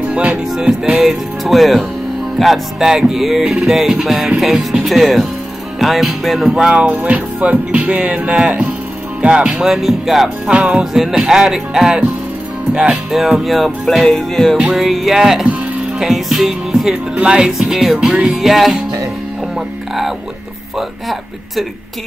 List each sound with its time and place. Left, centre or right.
0.1 s music: right
0.6 s speech: centre
6.7 s music: right
9.2 s speech: centre
10.5 s speech: centre
10.9 s speech: centre
12.7 s music: centre
13.1 s speech: centre
16.9 s speech: centre
17.6 s speech: centre
20.7 s speech: centre